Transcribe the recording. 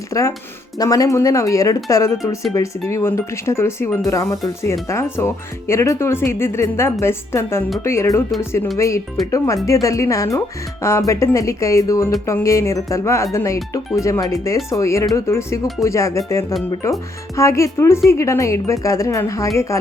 ಹತ್ರ ನಮ್ಮ ಮನೆ ಮುಂದೆ ನಾವು ಎರಡು ಥರದ ತುಳಸಿ ಬೆಳೆಸಿದ್ದೀವಿ. ಒಂದು ಕೃಷ್ಣ ತುಳಸಿ, ಒಂದು ರಾಮ ತುಳಸಿ ಅಂತ. ಸೊ ಎರಡು ತುಳಸಿ ಇದ್ದಿದ್ದರಿಂದ ಬೆಸ್ಟ್ ಅಂತ ಅಂದ್ಬಿಟ್ಟು ಎರಡು ತುಳಸಿನೂ ಇಟ್ಬಿಟ್ಟು ಮಧ್ಯದಲ್ಲಿ ನಾನು ಬೆಟ್ಟದ ನೆಲ್ಲಿಕಾಯಿದು ಒಂದು ಟೊಂಗೆ ಏನಿರುತ್ತಲ್ವ, ಅದನ್ನು ಇಟ್ಟು ಪೂಜೆ ಮಾಡಿದ್ದೆ. ಸೊ ಎರಡು ತುಳಸಿಗೂ ಪೂಜೆ ಆಗುತ್ತೆ ಅಂತ ಅಂದ್ಬಿಟ್ಟು. ಹಾಗೆ ತುಳಸಿ ಗಿಡನ ಇಡಬೇಕಾದ್ರೆ ನಾನು ಹಾಗೆ.